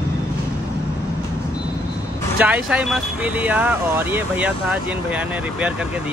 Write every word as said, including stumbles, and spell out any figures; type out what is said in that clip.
चाय शाय मस्त पी लिया। और ये भैया था जिन भैया ने रिपेयर करके दिया।